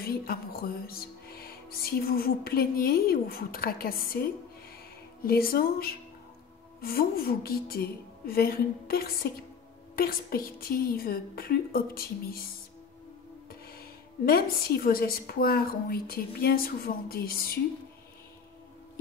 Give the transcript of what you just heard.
Vie amoureuse. Si vous vous plaignez ou vous tracassez, les anges vont vous guider vers une perspective plus optimiste. Même si vos espoirs ont été bien souvent déçus,